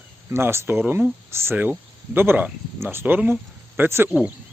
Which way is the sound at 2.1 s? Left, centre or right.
Right.